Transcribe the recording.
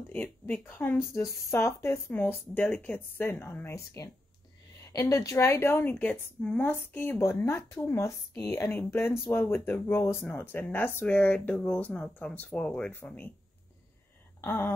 It becomes the softest, most delicate scent on my skin. In the dry down, it gets musky, but not too musky, and it blends well with the rose notes, and that's where the rose note comes forward for me.